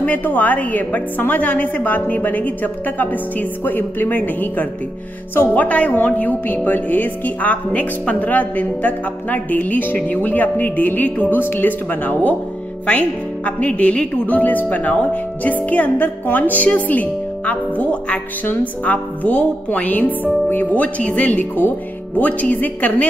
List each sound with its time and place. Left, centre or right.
0.0 s speech: left
13.6 s speech: left